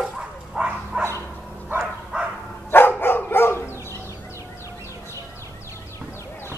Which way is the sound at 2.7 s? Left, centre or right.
Left.